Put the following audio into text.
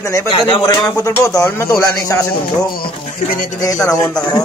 Na basta ni mo rin magputol-putol, madula na isa ka segundo. Infinite. Di tanawon ta karon.